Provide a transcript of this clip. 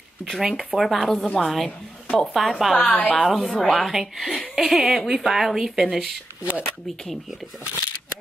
Drink 4 bottles of wine. Oh, 5 bottles of wine. And we finally finished what we came here to do.